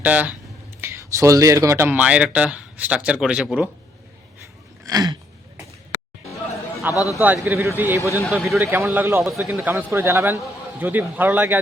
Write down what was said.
একটা শোল দিয়ে এরকম একটা মায়ের একটা স্ট্রাকচার করেছে পুরো। আপাতত আজকের ভিডিওটি এই পর্যন্ত। ভিডিওটি কেমন লাগলো অবশ্যই কিন্তু কমেন্টস করে জানাবেন। যদি ভালো লাগে।